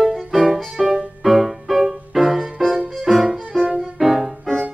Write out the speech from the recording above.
(no speech)